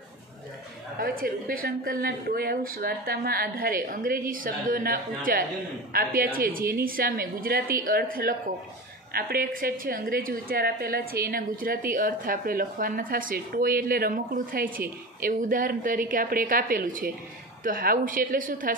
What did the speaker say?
હવે છે Rupesh અંકલના toy house વાર્તામાં આધારે અંગ્રેજી શબ્દોના ઉચ્ચાર આપ્યા છે, જેની સામે ગુજરાતી અર્થ લખો. આપણે એક સાઈડ છે અંગ્રેજી ઉચ્ચાર આપેલા છે, એના ગુજરાતી અર્થ આપણે લખવાના થશે. ટોય એટલે રમકડું થાય છે, એવું ઉદાહરણ તરીકે આપણે એક આપેલું છે. તો હાઉસ એટલે શું થશે?